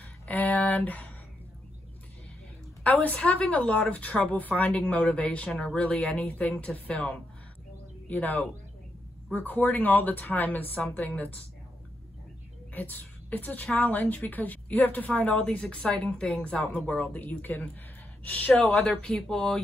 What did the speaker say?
And I was having a lot of trouble finding motivation or really anything to film. You know, recording all the time is something that's, it's a challenge because you have to find all these exciting things out in the world that you can show other people.